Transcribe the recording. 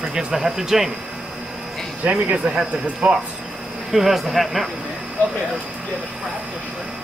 Gives the hat to Jamie. Jamie gives the hat to his boss. Who has the hat now? Okay, yeah, the crab, the shrimp.